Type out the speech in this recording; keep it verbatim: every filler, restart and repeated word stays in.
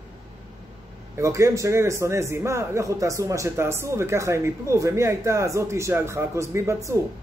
אלוקיהם של אלה שונא זימה, לכו תעשו מה שתעשו, וככה הם יפלו. ומי הייתה הזאתי שהלכה? כוזבי בת צור.